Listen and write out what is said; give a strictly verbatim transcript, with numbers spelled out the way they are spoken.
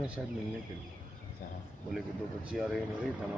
शायद मिलने के लिए। अच्छा, बोले कि दो बच्ची आ रही है मेरी।